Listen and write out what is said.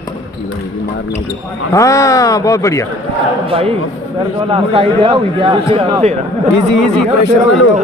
हाँ बहुत बढ़िया। भाई easy easy pressure लो।